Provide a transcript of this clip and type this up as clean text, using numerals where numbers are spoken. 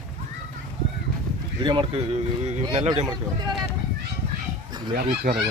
Video ಮಾಡ್ಕೊ, ಇವ್ರನ್ನೆಲ್ಲ video ಮಾಡ್ಕೊ. ಇಲ್ಲಿ ಯಾರು ನಿಂತಿದ್ದಾರೆ?